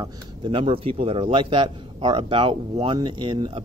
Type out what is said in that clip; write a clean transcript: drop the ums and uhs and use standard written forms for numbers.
The number of people that are like that are about 1 in